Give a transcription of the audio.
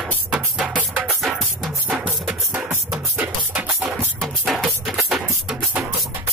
(no speech)